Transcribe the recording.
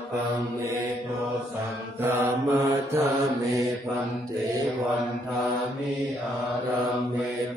Sabbaṃ me dosaṃ khamatha me bhante. Vandāmi ārāme